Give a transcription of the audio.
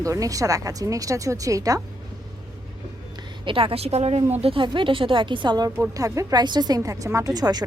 নেক্সটটা দেখাচ্ছি। নেক্সট আছে হচ্ছে এইটা, এটা আকাশি কালারের মধ্যে থাকবে, এটার সাথে একই সালোয়ার পোর্ট থাকবে, প্রাইসটা সেম থাকছে মাত্র 600।